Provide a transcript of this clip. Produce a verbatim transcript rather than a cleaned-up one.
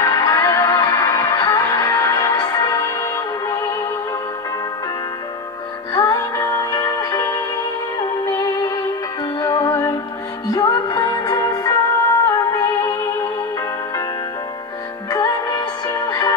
Will. I know you see me. I know you hear me, Lord. Your plans are for me. Goodness you have.